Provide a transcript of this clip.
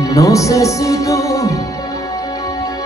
No sé si tú.